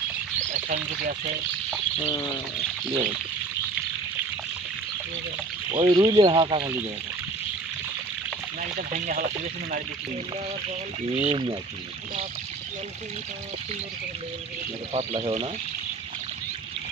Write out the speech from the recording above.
সংস্কৃতি আছে। ওই রুইলে হ্যাঁ কাকা লিবে। না, এটা ভেঙে হলো বেশি মারি দিচ্ছি। এমনি আছে, পাতলা হেও না।